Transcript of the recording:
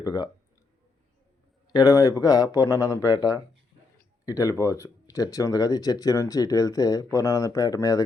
ఎడమవైపుగా పూర్ణానందంపేట ఇటు వెళ్ళిపోవచ్చు. చర్చి ఉంది కదా, ఈ చర్చి నుంచి ఇటు వెళ్తే పూర్ణానందంపేట మీద.